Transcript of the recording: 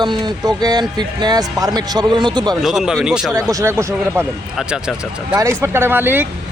Token, fitness, permit সবগুলো নতুন পাবেন। সব নতুন পাবেন, ইনশাআল্লাহ। 3 বছর, এক বছর, এক বছর করে পাবেন। আচ্ছা আচ্ছা আচ্ছা আচ্ছা গাড়ি স্মার্ট কার্ডের মালিক।